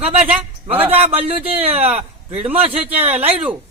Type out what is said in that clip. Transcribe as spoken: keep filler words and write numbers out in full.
ખબર છે? મગજ આ બલ્લુથી ભીડમાં છે તે લઈ લઉં.